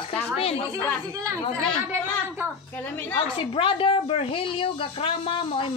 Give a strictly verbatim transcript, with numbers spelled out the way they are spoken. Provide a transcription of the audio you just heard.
Crispin. Sige, sige lang. Okay. Og si Brother Virgilio Gakrama mo.